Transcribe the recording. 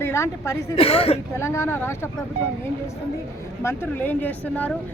ఇలాంటి పరిస్థితుల్లో ఈ తెలంగాణ రాష్ట్ర ప్రభుత్వం ఏం చేస్తుంది, మంత్రులు ఏం చేస్తున్నారు?